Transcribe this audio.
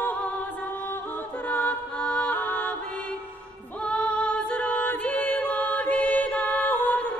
От Рахави, возродило вида.